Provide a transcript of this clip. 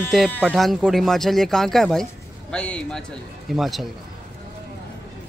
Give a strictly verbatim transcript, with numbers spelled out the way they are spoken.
ते पठानकोट, हिमाचल। ये कहाँ का है भाई? भाई, ये हिमाचल है। हिमाचल का।